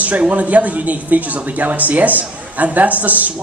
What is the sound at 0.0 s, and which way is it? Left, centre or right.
Speech, right.